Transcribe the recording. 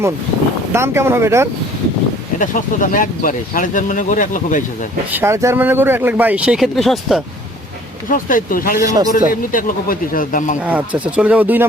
দাম কেমন হবে এটার? এটা সস্তা দাম একবারে, 4.5 মনে করে 1,22,000। 4.5 মানে গরু 1,22,000, সেই ক্ষেত্রে সস্তা। সস্তাই তো, 4.5 মনে করে এমনিতে 1,35,000 দাম মাংস। আচ্ছা আচ্ছা, চলে যাবো 2।